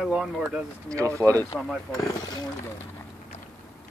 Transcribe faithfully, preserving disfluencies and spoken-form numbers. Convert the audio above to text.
My lawnmower does this to me all the It's gonna flood time. it. It's not my fault either, so don't worry about it.